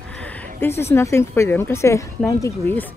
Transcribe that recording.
This is nothing for them kasi 9 degrees.